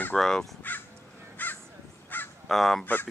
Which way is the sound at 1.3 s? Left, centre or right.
Left.